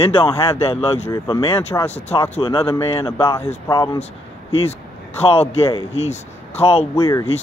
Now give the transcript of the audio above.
Men don't have that luxury. If a man tries to talk to another man about his problems, he's called gay. He's called weird. He's